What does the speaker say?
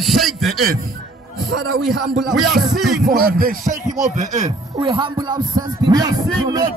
Shake the earth. Father, we humble We are seeing, ourselves before you. Lord, the shaking of the earth. We humble ourselves before We are seeing, Lord,